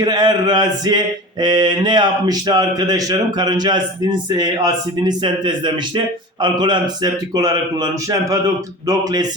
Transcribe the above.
Er-Razi ne yapmıştı arkadaşlarım? Karınca asidini sentezlemişti. Alkol antiseptik olarak kullanmıştı. Empedokles'i